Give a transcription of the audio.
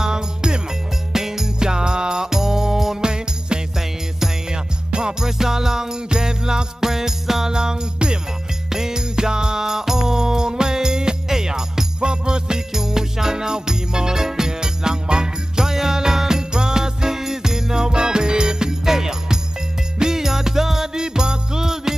Bim in Jah own way. Say, say, say. Press along, dreadlocks, press along, bim in Jah own way. Hey, for persecution we must pierce long back. Trial and crosses in our way. Hey, the utter debacle.